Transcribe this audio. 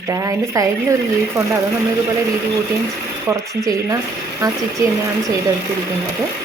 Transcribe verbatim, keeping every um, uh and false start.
അതിന്റെ സൈഡിലൊരു ലീഫുണ്ട്. അത് നമ്മളിതുപോലെ വീതി കൂട്ടിയും കുറച്ചും ചെയ്യുന്ന ആ സ്റ്റിച്ച് തന്നെയാണ് ചെയ്തെടുത്തിരിക്കുന്നത്.